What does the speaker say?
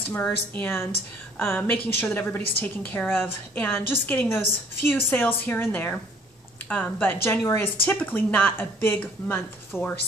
Customers and making sure that everybody's taken care of and just getting those few sales here and there. But January is typically not a big month for